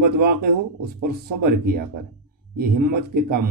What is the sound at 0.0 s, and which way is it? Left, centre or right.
Speech, right.